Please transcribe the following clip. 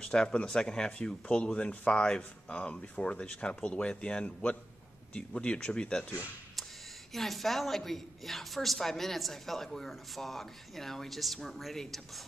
Half, but in the second half you pulled within 5 before they just kind of pulled away at the end. What do you attribute that to? You know, I felt like we, first 5 minutes, I felt like we were in a fog. You know, we just weren't ready to